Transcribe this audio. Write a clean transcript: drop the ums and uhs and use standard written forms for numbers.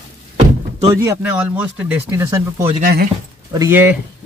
तो जी अपने almost destination पे पहुंच गए हैं और ये।